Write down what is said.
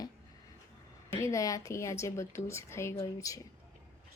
એની દયાથી આજે બધું જ થઈ ગયું છે.